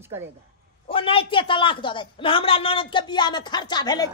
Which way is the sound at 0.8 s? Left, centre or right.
Left.